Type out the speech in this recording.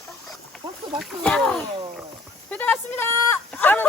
박수 박수. 배달 왔습니다.